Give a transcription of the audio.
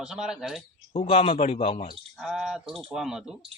આવશો મારા ઘરે? શું કામ પડ્યું ભાવ મારું? આ થોડું કામ હતું.